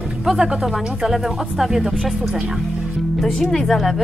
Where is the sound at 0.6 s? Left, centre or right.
Centre.